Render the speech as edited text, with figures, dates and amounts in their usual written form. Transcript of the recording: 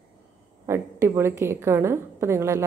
അടിപൊളി കേക്കാണ്. അപ്പോൾ നിങ്ങളെല്ലാവരും